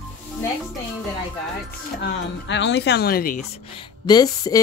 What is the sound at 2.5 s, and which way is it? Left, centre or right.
Speech, left.